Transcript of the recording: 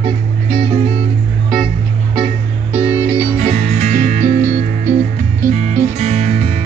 (no speech)